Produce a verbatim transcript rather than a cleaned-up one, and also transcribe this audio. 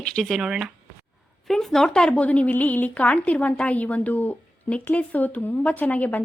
Next design ನೋಡೋಣ. Friends, ನೋಡ್ತಾ ಇರ್ಬೋದು ನೀವು ಇಲ್ಲಿ ಇಲ್ಲಿ ಕಾಣ್ತಿರುವಂತಹ ಈ ಒಂದು ನೆಕ್ಲೆಸ್ ತುಂಬ ಚೆನ್ನಾಗಿ ಬಂದಿದೆ.